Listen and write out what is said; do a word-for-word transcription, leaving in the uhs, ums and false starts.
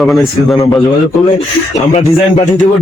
পারবেন। স্ক্রিনে নাম্বার যোগাযোগ করলে আমরা ডিজাইন পাঠিয়ে দেবো।